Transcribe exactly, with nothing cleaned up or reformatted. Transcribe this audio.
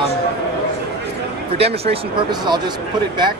Um, for demonstration purposes, I'll just put it back.